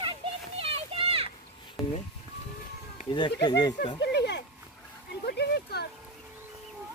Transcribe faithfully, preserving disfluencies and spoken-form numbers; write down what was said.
এটা একটা, এটা একটা।